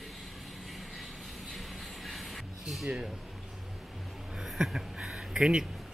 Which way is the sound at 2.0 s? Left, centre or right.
Centre.